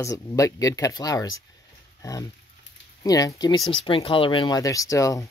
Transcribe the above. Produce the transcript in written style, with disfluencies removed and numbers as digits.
But good cut flowers. You know, give me some spring color in while they're still